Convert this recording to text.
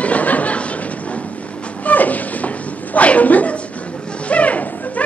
Hey, wait a minute.